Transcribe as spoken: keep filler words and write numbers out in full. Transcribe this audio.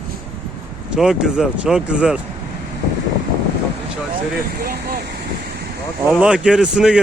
Çok güzel, çok güzel. Şaheseri. Allah gerisini.